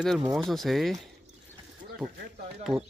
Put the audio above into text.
Hermosos, eh.